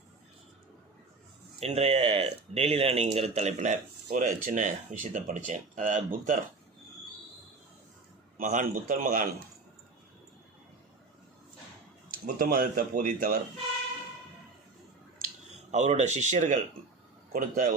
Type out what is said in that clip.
இன்றைய டெய்லி லேர்னிங்கிற தலைப்பில் ஒரு சின்ன விஷயத்தை படித்தேன். அதாவது புத்தர் மகான் புத்த மதத்தை போதித்தவர். அவரோட சிஷ்யர்கள் கொடுத்த